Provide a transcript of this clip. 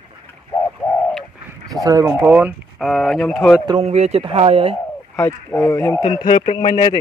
សួស្តីបងប្អូនខ្ញុំធ្វើទ្រុងវាចិត្តហើយហើយខ្ញុំទិនធ្វើព្រឹកមិញដែរទេ។